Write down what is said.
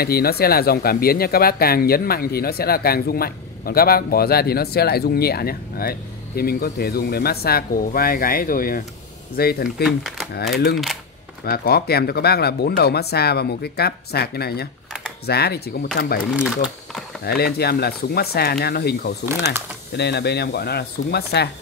Thì nó sẽ là dòng cảm biến nha, các bác càng nhấn mạnh thì nó sẽ là càng rung mạnh, còn các bác bỏ ra thì nó sẽ lại rung nhẹ nhé. Đấy, thì mình có thể dùng để massage cổ vai gáy rồi dây thần kinh, đấy, lưng. Và có kèm cho các bác là 4 đầu massage và một cái cáp sạc như này nhá. Giá thì chỉ có 170.000 thôi. Đấy, lên cho em là súng massage nhá, nó hình khẩu súng như này, cho nên là bên em gọi nó là súng massage.